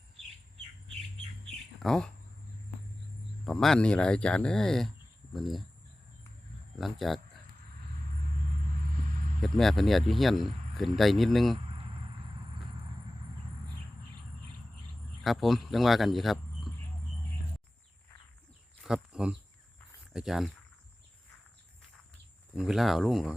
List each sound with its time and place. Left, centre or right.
1.8 s speech: centre
3.4 s speech: centre
6.7 s speech: centre
9.4 s speech: centre
11.5 s a sound: right
15.2 s speech: centre
18.8 s speech: centre
22.5 s speech: centre